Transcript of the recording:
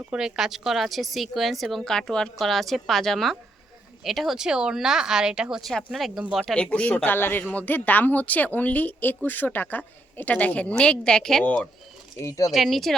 করে কাজ করা আছে, সিকোয়েন্স এবং কাটওয়ার্ক করা আছে পাজামা। এটা হচ্ছে ওড়না, আর এটা হচ্ছে আপনার একদম বটল গ্রিন কালারের মধ্যে। দাম হচ্ছে অনলি 2100 টাকা। এটা দেখেন, নেক দেখেন, এটা এইটা দেখেন। নিচের।